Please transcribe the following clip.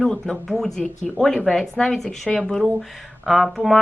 Абсолютно будь-який олівець, навіть якщо я беру помаду.